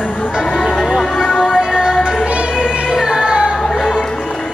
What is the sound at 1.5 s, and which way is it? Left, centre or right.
Music, right.